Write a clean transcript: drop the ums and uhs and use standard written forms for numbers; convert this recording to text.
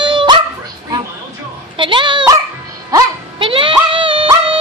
Hello? Hello?